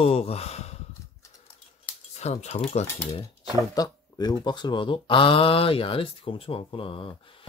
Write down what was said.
사람 잡을 것 같은데. 지금 딱 외부 박스를 봐도, 아, 이 안에 스티커 엄청 많구나.